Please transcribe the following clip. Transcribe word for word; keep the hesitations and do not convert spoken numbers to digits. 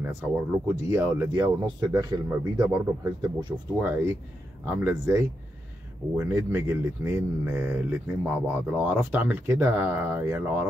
أصور لكم دقيقة ولا دقيقة ونص داخل مبيدا برضو، بحيث تبقوا شفتوها إيه عامله إزاي، وندمج الاتنين الاتنين مع بعض. لو عرفت اعمل كده يعني، لو عرفت.